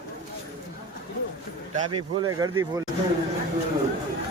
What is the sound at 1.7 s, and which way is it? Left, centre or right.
Speech, centre.